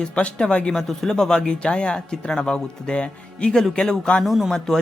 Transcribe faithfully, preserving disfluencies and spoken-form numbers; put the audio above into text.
ಸ್ಪಷ್ಟವಾಗಿ ಮತ್ತು ಸುಲಭವಾಗಿ ಛಾಯಾಚಿತ್ರಣವಾಗುತ್ತದೆ. ಈಗಲೂ ಕೆಲವು ಕಾನೂನು ಮತ್ತು.